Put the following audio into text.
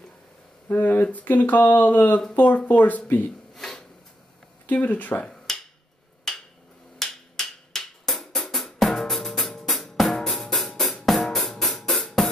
It's gonna call the 4/4 beat. Give it a try.